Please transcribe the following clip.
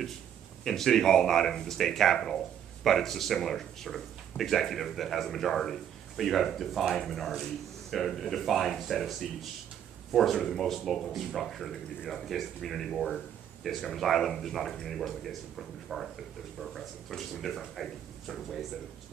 It's in City Hall, not in the state capitol, but it's a similar sort of executive that has a majority. But you have defined minority, a defined set of seats for sort of the most local structure that can be figured out. In the case of the community board, in the case of Governor's Island, there's not a community board. In the case of Brooklyn Beach Park, there's borough president. So it's just some different sort of ways that it's